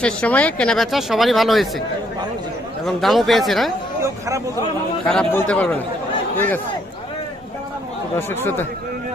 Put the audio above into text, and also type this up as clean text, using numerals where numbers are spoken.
শেষ সময়ে কেনা বেচা সবারই ভালো হয়েছে এবং দামও পেয়েছে না? খারাপ বলতে পারবে না। ঠিক আছে দর্শক শ্রোতা।